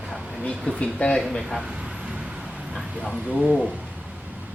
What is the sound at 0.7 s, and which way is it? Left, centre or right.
Speech, left.